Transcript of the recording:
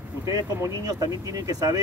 Ustedes como niños también tienen que saber.